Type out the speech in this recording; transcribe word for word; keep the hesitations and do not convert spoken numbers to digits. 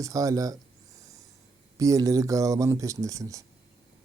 Hala bir yerleri karalamanın peşindesiniz.